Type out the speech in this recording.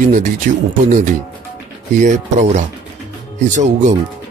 नदीची उपनदी ही आहे प्रवरा. हिचा उगम.